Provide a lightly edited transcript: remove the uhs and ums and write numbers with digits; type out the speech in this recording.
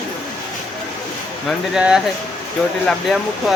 મંદિરે આવ્યા છે. ચોટીલા બે મુખ.